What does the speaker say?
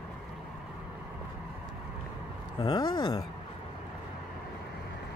Ah.